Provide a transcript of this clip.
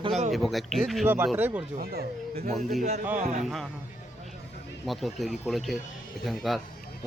এবং একটি সুন্দর মন্দির মতো তৈরি করেছে এখানকার।